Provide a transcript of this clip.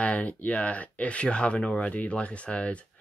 And yeah, if you haven't already, like I said,